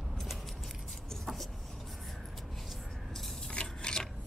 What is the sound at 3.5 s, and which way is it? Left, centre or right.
Rub, left.